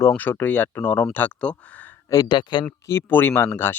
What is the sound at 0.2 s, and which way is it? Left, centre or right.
Speech, left.